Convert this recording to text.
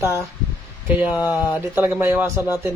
Kaya di talaga maiwasan natin.